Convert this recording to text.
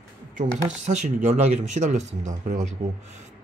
좀 사실 연락에 좀 시달렸습니다. 그래가지고.